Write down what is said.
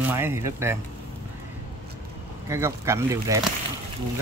Máy thì rất đẹp, các góc cạnh đều đẹp.